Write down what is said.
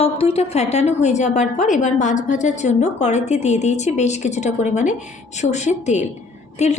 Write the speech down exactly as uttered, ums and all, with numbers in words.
টক দইটা ফেটানো হয়ে যাবার পর এবার মাছ ভাজার জন্য কড়াইতে দিয়ে দিয়েছি বেশ কিছুটা পরিমাণে সর্ষের তেল। তেলটা।